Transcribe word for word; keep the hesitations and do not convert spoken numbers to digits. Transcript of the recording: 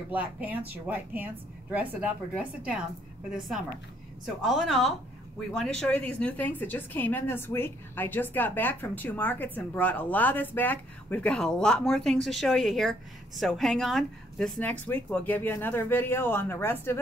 Your black pants, your white pants, dress it up or dress it down for this summer. So all in all, we want to show you these new things that just came in this week. I just got back from two markets and brought a lot of this back. We've got a lot more things to show you here. So hang on. This next week, we'll give you another video on the rest of it.